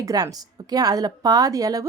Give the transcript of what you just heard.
Grams. Okay, அதில் பாதி அளவு.